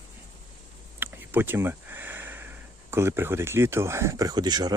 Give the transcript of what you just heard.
І потім, коли приходить літо, приходить жара.